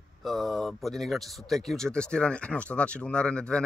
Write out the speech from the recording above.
Pojedini igrači su tek juče testirani, što znači da u naredne 2